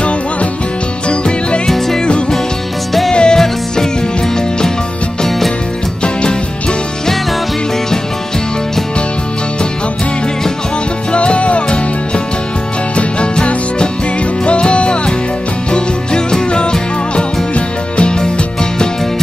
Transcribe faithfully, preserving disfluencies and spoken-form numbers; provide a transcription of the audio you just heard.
No one to relate to, it's there to see. Who can I believe in? I'm bleeding on the floor. There has to be a boy who do wrong.